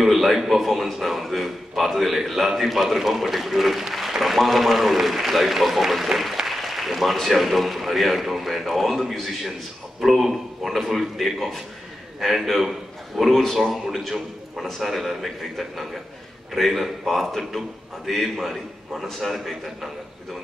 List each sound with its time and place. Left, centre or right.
0.0 s a man's voice: centre
10.0 s a man's voice: centre